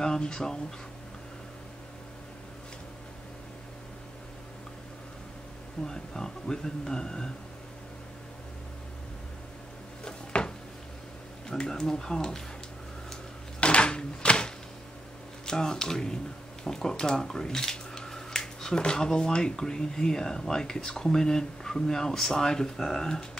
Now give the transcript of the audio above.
Armisaels. Like that within there. And then we'll have dark green. I've got dark green. So if I have a light green here, like it's coming in from the outside of there.